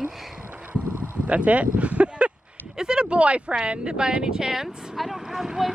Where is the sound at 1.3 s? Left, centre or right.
Right; by 4.6 s centre.